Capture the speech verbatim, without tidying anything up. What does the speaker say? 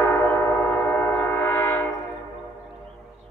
(no speech)